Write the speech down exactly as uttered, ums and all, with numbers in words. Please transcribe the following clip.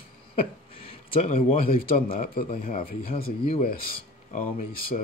I don't know why they've done that, but they have. He has a U S Army